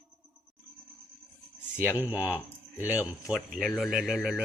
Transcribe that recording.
เสียงหม้อเริ่มฟดแล้ว